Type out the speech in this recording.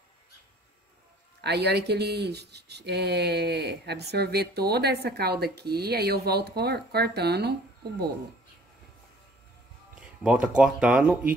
Aí, a hora que ele absorver toda essa calda aqui, aí eu volto cortando o bolo. Volta cortando e